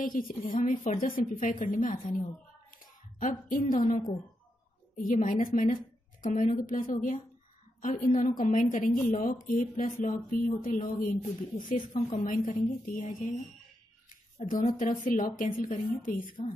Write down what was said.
कि हमें further simplify करने में आसानी होगी। अब इन दोनों को ये minus minus combine होकर प्लस हो गया। अब इन दोनों कंबाइन करेंगे, log a plus log b होता है log a into b, उससे इसको हम कंबाइन करेंगे तो ये आ जाएगा, और दोनों तरफ से log cancel करेंगे तो इसका।